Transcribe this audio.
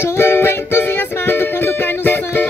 Choro entusiasmado quando cai no samba.